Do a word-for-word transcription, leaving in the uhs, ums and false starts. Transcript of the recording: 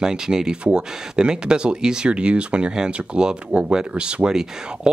nineteen eighty-four. They make the bezel easier to use when your hands are gloved or wet or sweaty.